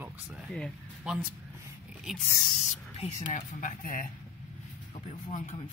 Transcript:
Box there. Yeah. One's it's pissing out from back there. Got a bit of one coming.